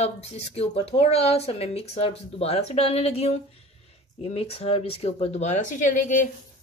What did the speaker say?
अब इसके ऊपर थोड़ा सा मैं मिक्स हर्ब्स दोबारा से डालने लगी हूँ। ये मिक्स हर्ब इसके ऊपर दोबारा से चले गए।